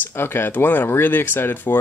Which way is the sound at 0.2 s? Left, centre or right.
Left.